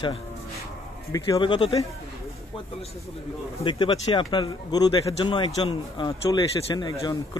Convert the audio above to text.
আচ্ছা, বিক্রি হবে কততে? দেখতে পাচ্ছি আপনার গরু দেখার জন্য একজন চলে এসেছেন, একজন।